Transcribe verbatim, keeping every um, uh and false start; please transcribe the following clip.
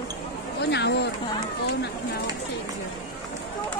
Oh, nyaur. Oh, nak nyaur sih.